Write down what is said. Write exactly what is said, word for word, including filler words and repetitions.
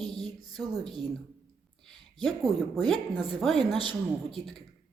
Її солов'їну. Якою поет називає нашу мову, дітки?